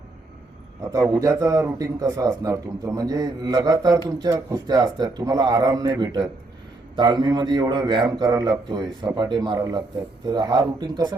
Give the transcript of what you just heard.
आता उद्याचा रुटीन कसा असणार तुमचं? म्हणजे लगातार तुमच्या कुस्त्या असतात, तुम्हाला आराम नाही भेटत, तालमीमध्ये एवढा व्यायाम करायला लागतोय, सपाटे मारायला लागतात, तर हा रुटीन कसा?